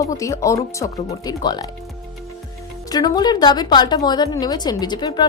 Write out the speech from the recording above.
সভাপতি অরূপ চক্রবর্তীর গলায়। তৃণমূলের দাবির পাল্টা ময়দানে নেমেছেন বিজেপির।